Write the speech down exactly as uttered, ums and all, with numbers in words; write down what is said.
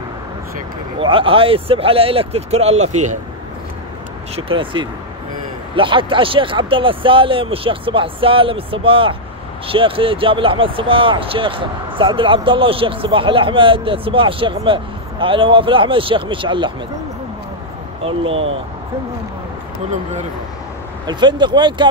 شكرا. وهاي السبحة لك تذكر الله فيها. شكرا سيدي. لحقت على الشيخ عبد الله السالم والشيخ صباح السالم الصباح، الشيخ جابر الأحمد الصباح، الشيخ سعد العبد الله، والشيخ صباح الأحمد الصباح، الشيخ نواف الأحمد، الشيخ مشعل الأحمد. كلهم الله كلهم كلهم بيعرفوا. الفندق وين كان؟